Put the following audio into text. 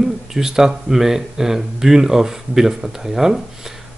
To start med bund of bill of material.